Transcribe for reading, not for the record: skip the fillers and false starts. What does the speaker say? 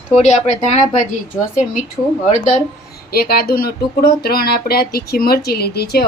થોડી આપણે ધાણા ભાજી જોશે, મીઠું, હળદર, એક આદુનો ટુકડો, 3 આપણે આ તીખી મરચી લીધી છે.